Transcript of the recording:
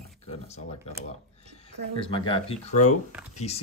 My goodness, I like that a lot. Crow. Here's my guy, Pete Crow, PC.